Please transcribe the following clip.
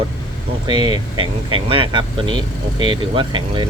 โอเค แข็งแข็งมากครับตัวนี้โอเค ถือว่าแข็งเลย